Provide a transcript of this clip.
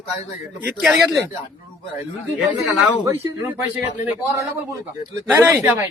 इतक्यात घेतले. पैसे घेतले नाही. नाही नाही.